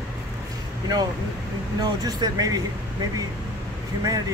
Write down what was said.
You know, no, just that maybe humanity.